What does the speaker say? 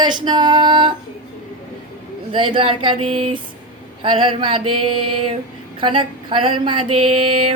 Krishna, Jay Dwarkadhish, Har Har Mahadev, Khanak Har Har Mahadev.